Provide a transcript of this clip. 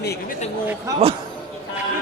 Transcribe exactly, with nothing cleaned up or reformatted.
นี่ก็ไม่แต่งูเข้า